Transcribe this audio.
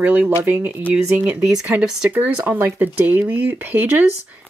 Really loving using these kind of stickers on like the daily pages.